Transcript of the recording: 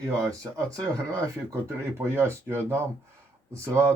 І Ася. А це графік, котрий пояснює нам зраду.